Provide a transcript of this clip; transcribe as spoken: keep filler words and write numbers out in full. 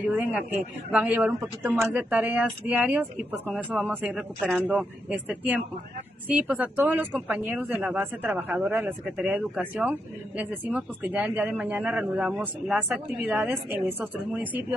Ayuden a que van a llevar un poquito más de tareas diarias y pues con eso vamos a ir recuperando este tiempo. Sí, pues a todos los compañeros de la base trabajadora de la Secretaría de Educación les decimos pues que ya el día de mañana reanudamos las actividades en estos tres municipios.